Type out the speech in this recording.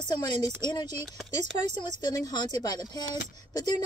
Someone in this energy, this person was feeling haunted by the past, but they're